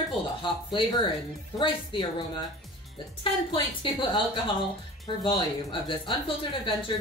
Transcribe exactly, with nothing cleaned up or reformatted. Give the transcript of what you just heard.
Triple the hop flavor and thrice the aroma. The ten point two alcohol per volume of this Unfiltered Adventure.